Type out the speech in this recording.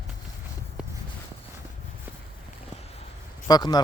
Bakın.